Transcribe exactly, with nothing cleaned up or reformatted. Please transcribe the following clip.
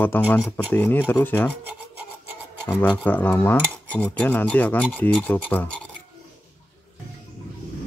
Potongkan seperti ini terus ya, sampai agak lama, kemudian nanti akan dicoba.